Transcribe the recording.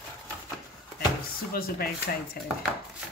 I'm super, super excited.